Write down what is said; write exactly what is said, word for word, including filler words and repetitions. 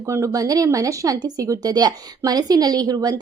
ಕೊಂಡು ಬಂದರೆ ಮನಃಶಾಂತಿ ಸಿಗುತ್ತದೆ. ಮನಸ್ಸಿನಲ್ಲಿ ಇರುವಂಥ.